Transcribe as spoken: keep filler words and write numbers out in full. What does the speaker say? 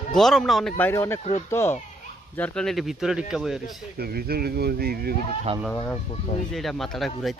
গরম না অনেক, বাইরে অনেক রোদ তো, যার কারণে এটা ভিতরে ঢুকা বয়ে রয়েছে। তো ভিতরে ঢুকে বসে, এদিকে ঠান্ডা লাগার কথা। ওই যে এটা মাথাটা ঘুরাইতে।